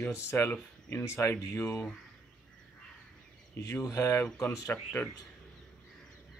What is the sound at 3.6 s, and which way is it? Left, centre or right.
Speech, left.